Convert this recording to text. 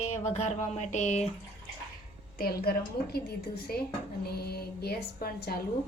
વઘારવા માટે તેલ ગરમ મૂકી દીધું છે અને ગેસ પણ ચાલુ.